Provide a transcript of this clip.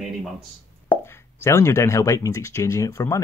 Many months. Selling your downhill bike means exchanging it for money.